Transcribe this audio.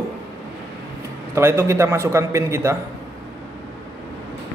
Setelah itu kita masukkan PIN kita.